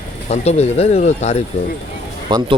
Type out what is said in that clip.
19 కదా ఈరోజు తారీఖు 19.